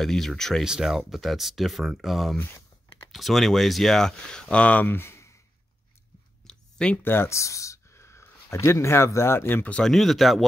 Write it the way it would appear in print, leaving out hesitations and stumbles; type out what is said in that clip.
These are traced out, but that's different. So anyways, yeah. I think that's, I didn't have that input. So I knew that that